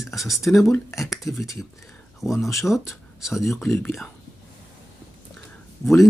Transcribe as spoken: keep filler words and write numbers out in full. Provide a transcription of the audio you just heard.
A sustainable activity، هو نشاط صديق للبيئة.